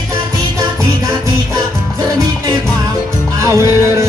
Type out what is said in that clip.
Tita, tita, tita, I will.